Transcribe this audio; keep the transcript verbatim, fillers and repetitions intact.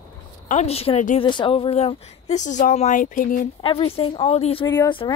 I'm just gonna do this over them. This is all my opinion. Everything, all these videos, the